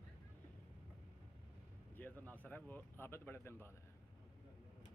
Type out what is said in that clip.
ये तो नासर है, वो आबिद बड़े दिन बाद है।